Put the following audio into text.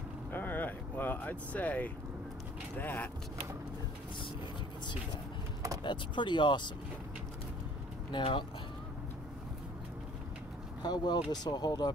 All right, well, I'd say that, let's see if you can see that. That's pretty awesome. Now, how well this will hold up